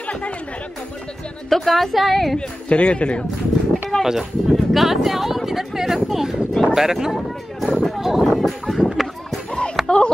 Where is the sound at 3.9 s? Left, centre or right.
Left.